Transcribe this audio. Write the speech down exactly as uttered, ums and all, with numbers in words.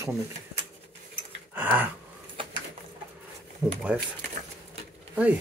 Ah. Bon, bref. Allez.